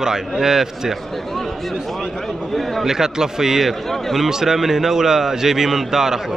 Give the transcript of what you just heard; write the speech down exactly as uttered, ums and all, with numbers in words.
إبراهيم؟ آه فتاح اللي كتطلب فيه ياك، والمشرى من هنا ولا جايبين من الدار أخويا؟